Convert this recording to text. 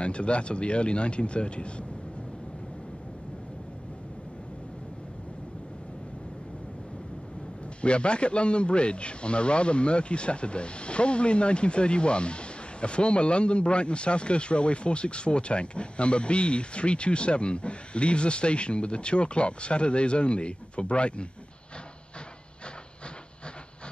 To that of the early 1930s. We are back at London Bridge on a rather murky Saturday, probably in 1931. A former London-Brighton South Coast Railway 464 tank, number B327, leaves the station with the 2 o'clock Saturdays only for Brighton.